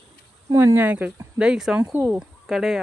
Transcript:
มวนใหญ่ก็ได้อีกสองคู่ก็แล้ว